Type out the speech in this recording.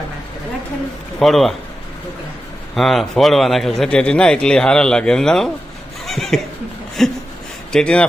ફોડવા, હા, ફોડવા નાખેલ છે ટેટીના, એટલે સારા લાગે એમ જાણો ટેટીના.